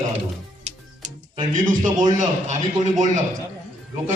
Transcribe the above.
आलो. कारण मी नुसतं बोलणं, आम्ही कोणी बोलणं, लोक.